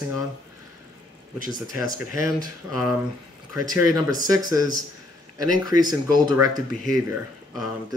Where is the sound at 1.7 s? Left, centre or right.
Left.